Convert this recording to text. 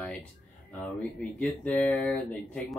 We get there, they take my